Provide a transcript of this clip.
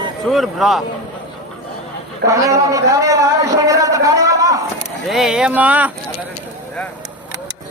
చూడు బ్రో. కానీ కానీ ఆలస్యం కానీ. ఏ ఏమో.